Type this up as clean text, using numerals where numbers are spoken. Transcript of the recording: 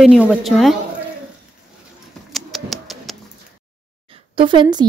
नहीं हो बच्चों हैं। तो फ्रेंड्स।